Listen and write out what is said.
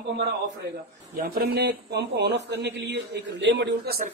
हमारा ऑफ रहेगा। यहाँ पर हमने एक pump on off करने के लिए एक रिले मॉड्यूल का सर्किट।